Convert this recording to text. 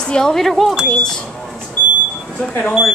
The elevator Walgreens. It's okay, don't worry.